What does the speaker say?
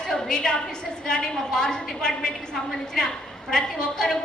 Beat officers కానీ మా forest డిపార్ట్మెంట్కి సంబంధించిన ప్రతి ఒక్కరు.